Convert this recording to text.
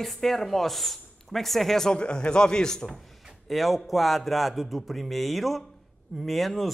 Termos. Como é que você resolve isto? É o quadrado do primeiro menos